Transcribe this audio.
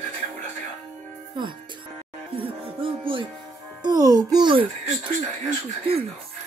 De circulación. Oh, God. Oh boy. Oh boy. Esto estaría sucediendo.